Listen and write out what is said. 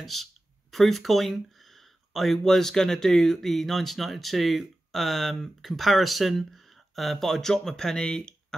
Proof coin. I was going to do the 1992 comparison, but I dropped my penny.